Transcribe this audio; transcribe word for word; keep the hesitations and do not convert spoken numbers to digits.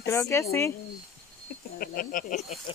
Creo que sí. Adelante.